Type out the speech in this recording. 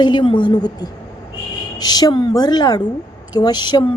पहिली म्हण होती, 100 लाडू किंवा 100.